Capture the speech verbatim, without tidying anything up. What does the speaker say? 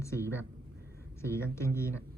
สีแบบ สีกางเกงยีนอะ